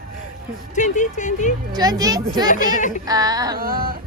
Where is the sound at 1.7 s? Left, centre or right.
Centre.